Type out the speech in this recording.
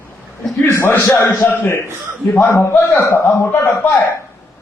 21 वर्ष आयुष्यातले हे फार महत्वाचे असतात. हा मोठा टप्पा आहे.